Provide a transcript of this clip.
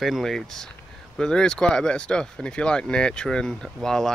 In Leeds. But there is quite a bit of stuff, and if you like nature and wildlife,